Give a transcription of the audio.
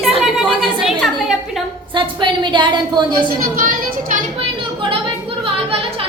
Phone చేశారు. చెప్పినాం. చచ్చిపోయింది మీ డాడీ అని ఫోన్ చేసిండు. కాల్ చేసి చనిపోయిండు, గొడవ పెట్టుకురు వాళ్ళ.